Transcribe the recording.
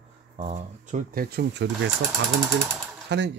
대충 조립해서 박음질 하는.